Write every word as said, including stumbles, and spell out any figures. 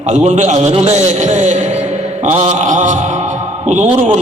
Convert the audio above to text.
അതുകൊണ്ട് അവരുടെ ആ ഹുദൂർ.